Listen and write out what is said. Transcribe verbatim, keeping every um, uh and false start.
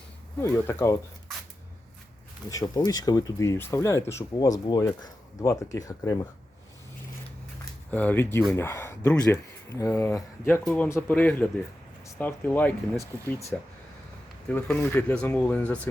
Ну і отака от що поличка, ви туди її вставляєте, щоб у вас було як два таких окремих е, відділення. Друзі, е, дякую вам за перегляди. Ставте лайки, не скупіться. Телефонуйте для замовлення за цим.